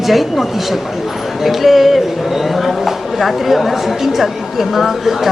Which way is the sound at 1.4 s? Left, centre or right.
Centre.